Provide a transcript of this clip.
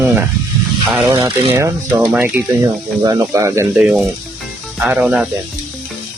Araw natin ngayon. So makikita nyo kung gaano kaganda yung araw natin.